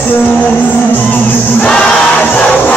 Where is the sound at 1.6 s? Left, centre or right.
Centre.